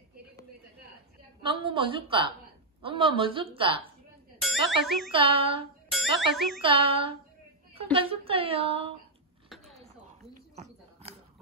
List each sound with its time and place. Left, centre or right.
1.6 s a woman's voice: centre
4.4 s speech: centre
5.1 s a woman's voice: centre
5.9 s speech: centre
6.6 s a woman's voice: centre
10.5 s a sound: right